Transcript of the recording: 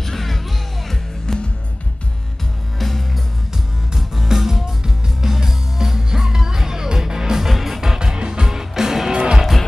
Tom Morello.